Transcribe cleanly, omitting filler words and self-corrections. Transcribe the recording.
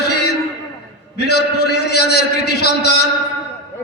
বিনোদপুর ইউনিয়নের কৃতি সন্তান।